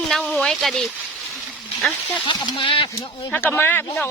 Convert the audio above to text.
นางหมวยกะดี อ่ะ จับ หากะมาพี่น้องเอ้ย หากะมาพี่น้อง